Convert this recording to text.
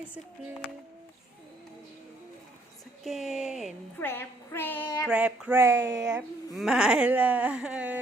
Again. Crab, crab. Crab, crab, my love.